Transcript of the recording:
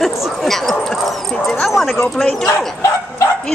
No. He said, I want to go play too.